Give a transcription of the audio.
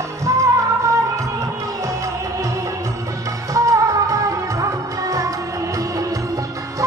আমার দেশ, আমার বাংলাদেশ।